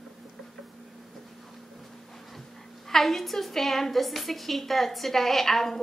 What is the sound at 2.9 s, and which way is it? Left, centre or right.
A woman's voice, centre.